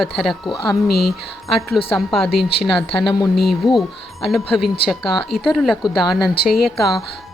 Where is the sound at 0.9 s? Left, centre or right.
Left.